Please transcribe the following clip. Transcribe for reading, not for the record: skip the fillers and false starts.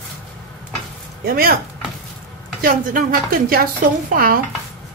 有没有？这样子让它更加松化哦。